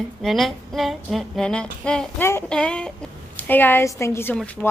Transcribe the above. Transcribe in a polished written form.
Hey guys, thank you so much for watching.